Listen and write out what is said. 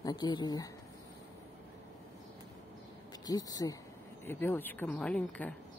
На дереве птицы, и белочка маленькая.